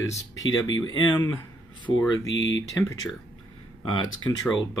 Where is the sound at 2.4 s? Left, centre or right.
Left.